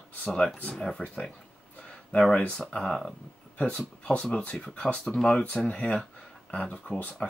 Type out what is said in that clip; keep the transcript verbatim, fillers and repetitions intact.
selects everything. There is a possibility for custom modes in here, and of course I